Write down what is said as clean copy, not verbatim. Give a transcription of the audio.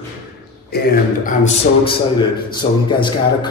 And I'm so excited. So you guys gotta